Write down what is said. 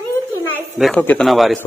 थी ना इसमें। देखो कितना बारिश।